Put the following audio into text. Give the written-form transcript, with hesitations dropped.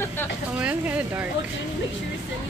Oh man, it's kind of dark. Oh, Jenny, make sure you send me.